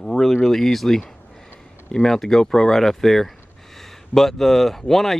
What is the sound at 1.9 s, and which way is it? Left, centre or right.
Speech, left.